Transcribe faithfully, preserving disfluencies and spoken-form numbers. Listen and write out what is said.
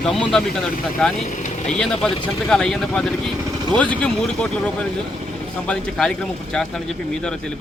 దమ్ముందా మీకు అని అడుగుతాం. కానీ అయ్యన్న పాత్రుడు, చింతకాయల అయ్యన్న పాత్రుడికి రోజుకి మూడు కోట్ల రూపాయలు సంపాదించే కార్యక్రమం ఇప్పుడు చేస్తానని చెప్పి మీ ద్వారా తెలియ.